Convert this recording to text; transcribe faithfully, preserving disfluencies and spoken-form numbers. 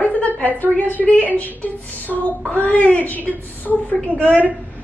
I was at the pet store yesterday and she did so good. She did so freaking good.